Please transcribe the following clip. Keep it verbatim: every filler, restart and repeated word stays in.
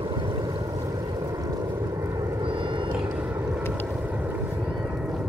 (no speech)